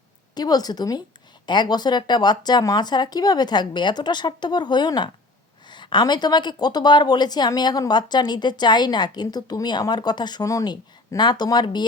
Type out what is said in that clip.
কি বলছো তুমি? এক বছর একটা বাচ্চা মা ছাড়া কিভাবে থাকবে? এতটা স্বার্থপর হয়েও না। আমি তোমাকে কতবার বলেছি আমি এখন বাচ্চা নিতে চাই না, কিন্তু তুমি আমার কথা শোনোনি। না তোমার বিয়ে।